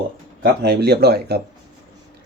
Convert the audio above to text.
กลับให้เรียบร้อยครับ